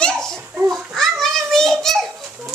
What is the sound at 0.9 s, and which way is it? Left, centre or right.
Children playing, centre.